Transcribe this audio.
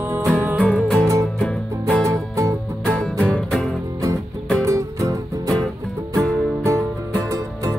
(no speech)